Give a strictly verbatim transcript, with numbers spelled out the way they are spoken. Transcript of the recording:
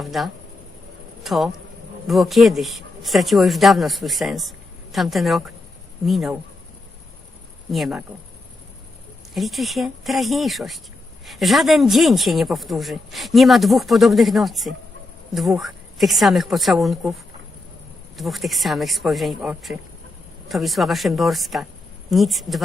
Prawda? To było kiedyś, straciło już dawno swój sens. Tamten rok minął. Nie ma go. Liczy się teraźniejszość. Żaden dzień się nie powtórzy. Nie ma dwóch podobnych nocy, dwóch tych samych pocałunków, dwóch tych samych spojrzeń w oczy. To Wisława Szymborska. Nic dwa.